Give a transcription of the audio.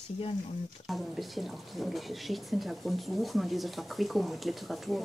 Und also ein bisschen auch diesen Geschichtshintergrund suchen und diese Verquickung mit Literatur.